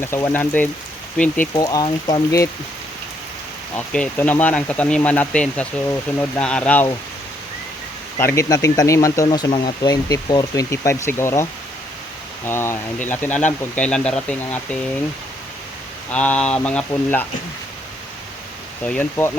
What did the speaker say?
Nasa 120 po ang farm gate. Okay, ito naman ang tataniman natin sa susunod na araw. Target nating taniman to, no, sa mga 24, 25 siguro. Hindi natin alam kung kailan darating ang ating mga punla. So yun po, no.